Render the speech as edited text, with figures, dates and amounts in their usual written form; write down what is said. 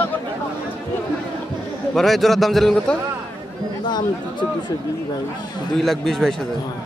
বড় ভাই, জোড়ার দাম জানলেন কত? দাম হচ্ছে 220 22। 2,20-22 হাজার।